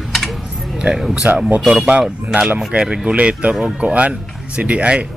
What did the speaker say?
Kay ug sa motor pa nalaman kay regulator og kuan CDI.